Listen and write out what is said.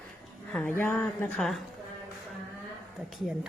หายากนะคะ ตะเคียน